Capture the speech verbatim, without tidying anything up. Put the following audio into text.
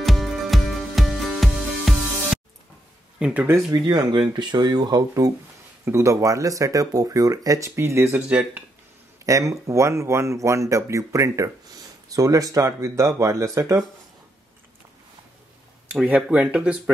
In today's video, I'm going to show you how to do the wireless setup of your H P LaserJet M one one one W printer. So let's start with the wireless setup. We have to enter this